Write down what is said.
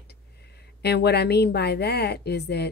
And what I mean by that is that